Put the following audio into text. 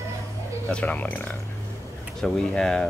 That's what I'm looking at. So we have.